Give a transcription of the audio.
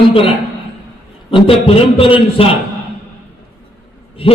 परंपरा आहे आणि त्या परंपरेनुसार. हे.